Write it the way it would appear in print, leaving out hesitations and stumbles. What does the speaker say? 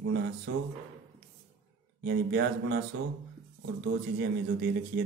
गुणा 100, यानी ब्याज गुणा 100, और दो चीज़ें हमें जो दे रखी है।